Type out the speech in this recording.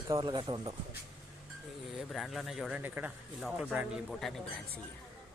కవర్లు గట్రా ఉండవు. ఏ బ్రాండ్లోనే చూడండి ఇక్కడ, ఈ లోకల్ బ్రాండ్లు, ఈ బొటానీ బ్రాండ్స్ ఇవి.